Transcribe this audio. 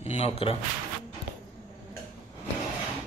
No creo.